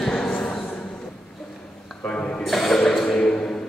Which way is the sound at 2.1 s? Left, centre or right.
Left.